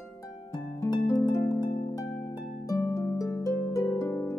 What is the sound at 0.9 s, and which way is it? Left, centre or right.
Harp, left.